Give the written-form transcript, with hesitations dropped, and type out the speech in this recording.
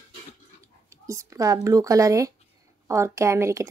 इसका blue colour है और कैमरे की।